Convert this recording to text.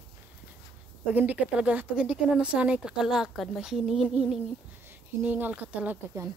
Pag hindi ka na nasanay kakalakad, hiningal ka talaga yan.